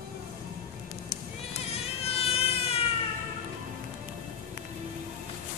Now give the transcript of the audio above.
(no speech)